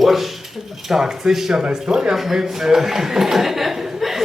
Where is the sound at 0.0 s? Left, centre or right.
Centre.